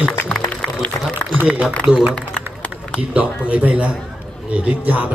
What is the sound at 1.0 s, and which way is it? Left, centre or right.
Speech, left.